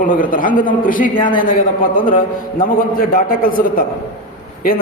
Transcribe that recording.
ಹೋಗಿರ್ತಾರೆ. ಹಂಗೆ ನಮ್ಮ ಕೃಷಿ ಜ್ಞಾನ ಏನಾಗ್ಯದಪ್ಪ ಅಂತಂದ್ರೆ ನಮಗೊಂದು ಡಾಟಾ ಕಲ್ಸಕತ್ತಾರ. ಏನು?